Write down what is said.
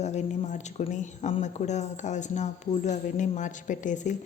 అవన్నీ మార్చుకుని అమ్మకు కూడా కావాల్సిన పూలు అవన్నీ మార్చి పెట్టేసి.